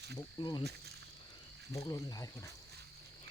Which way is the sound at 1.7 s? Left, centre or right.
Centre.